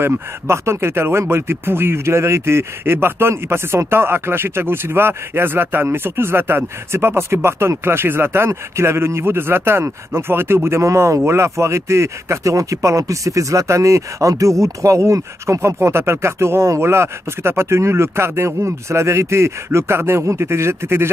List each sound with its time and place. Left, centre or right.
0.0 s speech: right